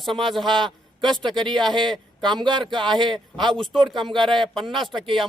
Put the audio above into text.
समाज हा कष्टकरी आहे, कामगार आहे, हा ऊसतोड कामगार आहे. 50% या.